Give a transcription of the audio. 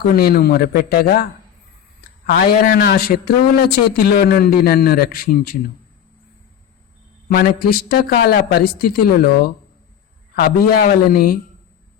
నేను మొరపెట్టగా ఆయన నా శత్రువుల చేతిలో నుండి నన్ను రక్షించును. మన క్లిష్టకాల పరిస్థితులలో అబియావలనే.